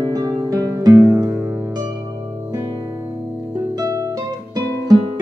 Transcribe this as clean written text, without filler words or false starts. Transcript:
(no speech)